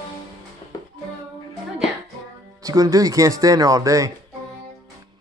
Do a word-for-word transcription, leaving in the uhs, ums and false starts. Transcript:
Come down. What you gonna do? You can't stand there all day.